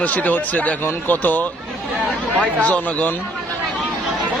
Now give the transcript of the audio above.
অনুষ্ঠিত হচ্ছে। দেখুন কত জনগণ।